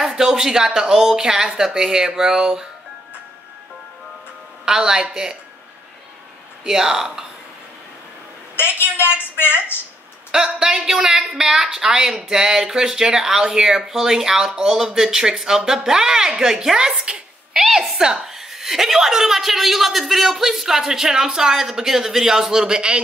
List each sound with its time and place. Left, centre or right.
0.0 s a woman's voice: centre
4.6 s a woman's voice: centre
6.6 s a woman's voice: centre
8.5 s a woman's voice: left
10.3 s a woman's voice: centre